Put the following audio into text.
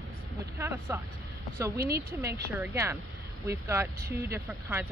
Which kind of sucks. So we need to make sure, again, we've got two different kinds.